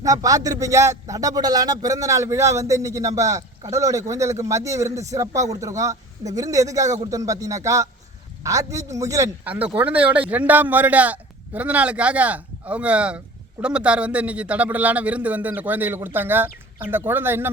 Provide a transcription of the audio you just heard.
நான் பார்த்துருப்பீங்க, தடபுடலான பிறந்தநாள் விழா வந்து இன்றைக்கி நம்ம கடவுளுடைய குழந்தைகளுக்கு மதிய விருந்து சிறப்பாக கொடுத்துருக்கோம். இந்த விருந்து எதுக்காக கொடுத்தோன்னு பார்த்தீங்கன்னாக்கா, ஆத்விக் முகிலன் அந்த குழந்தையோட 2ஆம் வருட பிறந்தநாளுக்காக அவங்க குடும்பத்தார் வந்து இன்றைக்கி தடபுடலான விருந்து வந்து இந்த குழந்தைகளுக்கு கொடுத்தாங்க. அந்த குழந்தை இன்னும்